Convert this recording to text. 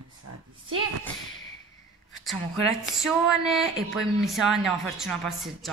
Mi sa di sì. Facciamo colazione e poi mi sa andiamo a farci una passeggiata.